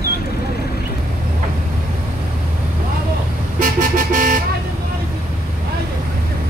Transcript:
Ajde, ajde.